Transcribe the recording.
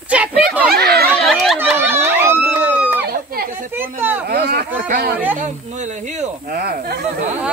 ¡Chepito! No, porque se pone nervioso, porque ahorita no he elegido.